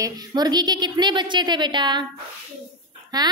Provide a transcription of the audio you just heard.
मुर्गी के कितने बच्चे थे बेटा? हाँ।